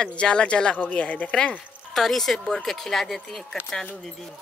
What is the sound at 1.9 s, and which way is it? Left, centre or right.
A woman's voice, centre.